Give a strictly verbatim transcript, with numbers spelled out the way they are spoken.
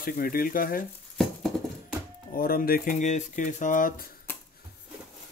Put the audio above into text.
Material का है। और हम देखेंगे इसके साथ।